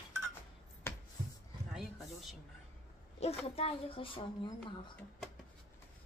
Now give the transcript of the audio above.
拿一盒就行了。一盒大，一盒小，你要哪盒？